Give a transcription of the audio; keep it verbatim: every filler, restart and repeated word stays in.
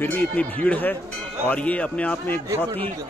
फिर भी इतनी भीड़ है और ये अपने आप में एक बहुत ही।